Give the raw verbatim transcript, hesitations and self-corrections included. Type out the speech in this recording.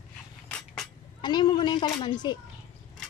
Ano mo muna yung kalamansi?